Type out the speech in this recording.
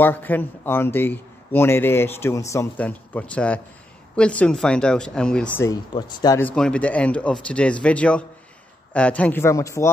Working on the 188 doing something, but we'll soon find out and we'll see. But that is going to be the end of today's video. Thank you very much for watching.